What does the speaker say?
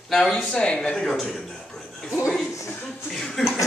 Now, are you saying that I think I'll take a nap right now. If we were